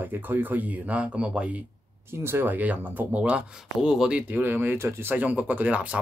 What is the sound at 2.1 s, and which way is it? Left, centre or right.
Speech, right.